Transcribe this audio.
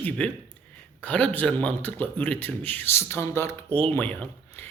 Gibi kara düzen mantıkla üretilmiş, standart olmayan,